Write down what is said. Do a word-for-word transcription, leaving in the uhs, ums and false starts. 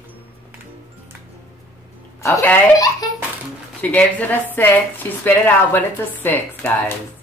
Okay. She gave it a six. She spit it out, but it's a six, guys.